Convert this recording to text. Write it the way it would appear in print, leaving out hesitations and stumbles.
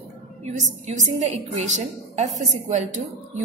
Using the equation F is equal to